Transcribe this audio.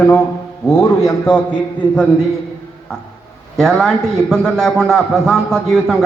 ఊరు ఎంతో కీర్తించింది. ఎలాంటి ఇబ్బందులు లేకుండా ప్రశాంత జీవితం.